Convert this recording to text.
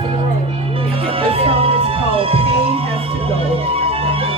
This song is called Pain Has to Go.